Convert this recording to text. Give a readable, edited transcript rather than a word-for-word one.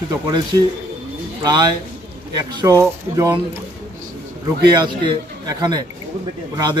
করেছি। প্রায় 100 জন রোগী আজকে এখানে ওনাদের।